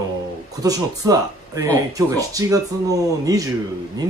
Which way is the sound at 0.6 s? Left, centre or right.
Centre.